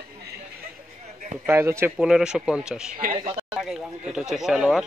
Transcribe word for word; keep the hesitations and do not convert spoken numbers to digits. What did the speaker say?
তো প্রাইস হচ্ছে পনেরোশো পঞ্চাশ। এটা হচ্ছে সালোয়ার।